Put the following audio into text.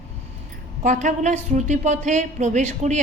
কথাগুলা শ্রুতিপথে প্রবেশ করিয়া।